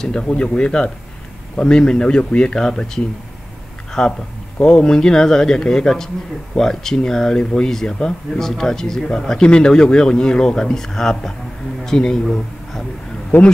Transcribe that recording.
Nitakuja kuiweka hapa. Kwa mimi ninakuja kuiweka hapa chini hapa. Kwa hiyo mwingine anaweza kaja akaiweka kwa chini ya level hizi hapa, hizi touch ziko hapa. Lakini mimi nitakuja kuiweka kwenye hii low kabisa hapa. Chini ya hii low hapa. Kwa hiyo.